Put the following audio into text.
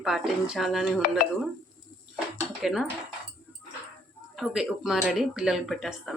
పాటించాలని ఉండదు, ఓకేనా? ఓకే, ఉప్మా రెడీ, పిల్లలకి పెట్టేస్తాను.